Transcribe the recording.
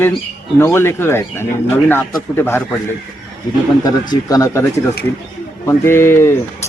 नवलेखक आहेत आणि नवीन आत्ताच कुठे बाहेर पडले, जुने पण कदाचित कदाचित असतील, पण ते.